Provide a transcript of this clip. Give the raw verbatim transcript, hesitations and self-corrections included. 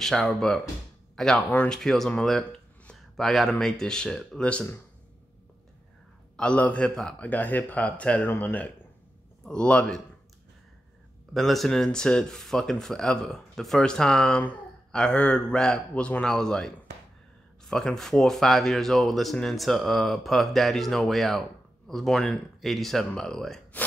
Shower, but I got orange peels on my lip, but I gotta make this shit. Listen, I love hip hop. I got hip hop tatted on my neck. Love it. I've been listening to it fucking forever. The first time I heard rap was when I was like fucking four or five years old, listening to uh, Puff Daddy's No Way Out. I was born in eighty-seven, by the way.